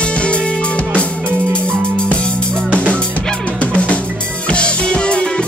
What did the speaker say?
(no speech)